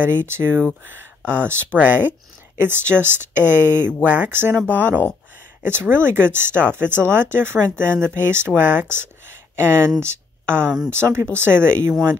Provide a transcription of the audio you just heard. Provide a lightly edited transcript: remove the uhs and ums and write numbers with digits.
Ready to spray. It's just a wax in a bottle. It's really good stuff. It's a lot different than the paste wax, and some people say that you want